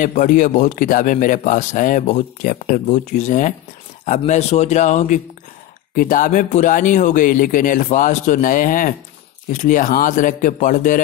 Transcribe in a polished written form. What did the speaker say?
पढ़ी है, बहुत किताबें मेरे पास हैं, बहुत चैप्टर, बहुत चीज़ें हैं। अब मैं सोच रहा हूँ कि किताबें पुरानी हो गई लेकिन अल्फाज तो नए हैं, इसलिए हाथ रख के पढ़ दे रहे।